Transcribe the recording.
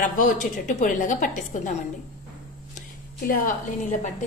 రవ్వ వచ్చేటట్టు పొడిలాగా పట్టేసుకుందామండి. ఇలా నేను ఇలా.